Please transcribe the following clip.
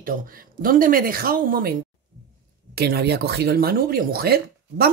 ¿Dónde me he dejado un momento? Que no había cogido el manubrio, mujer.